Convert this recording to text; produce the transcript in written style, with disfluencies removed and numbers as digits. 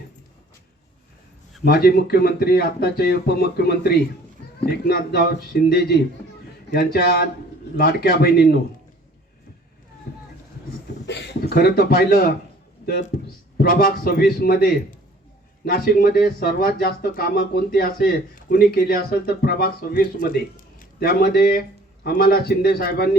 माजी मुख्यमंत्री, आत्ताचे उपमुख्यमंत्री एकनाथराव शिंदेजी यांच्या लाडक्या बहिणींनो, खरं तर पाहिलं तर प्रभाग 26मध्ये नाशिकमध्ये सर्वात जास्त कामं कोणती असेल, कुणी केली असेल तर प्रभाग 26मध्ये. त्यामध्ये आम्हाला शिंदे साहेबांनी.